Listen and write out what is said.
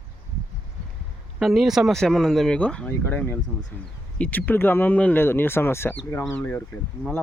నీళ్ళ సమస్య ఏమైనా ఉందా మీకు? ఇక్కడే నీళ్ళ సమస్య ఉంది. ఈ చిప్పిలి గ్రామంలో లేదు నీళ్ళ సమస్య. చిప్పిలి గ్రామంలో ఎవరికి లేదు. మళ్ళీ.